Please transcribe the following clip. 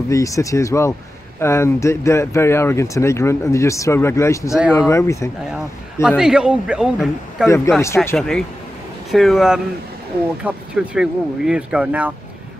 The city as well, and they're very arrogant and ignorant, and they just throw regulations at you over everything. They are. I think it all goes back actually to a couple, 2 or 3 years ago now.